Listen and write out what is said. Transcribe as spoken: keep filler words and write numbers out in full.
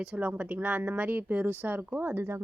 சொல்லுவாங்க பார்த்தீங்களா, அந்த மாதிரி பெருசாக இருக்கும். அதுதாங்க.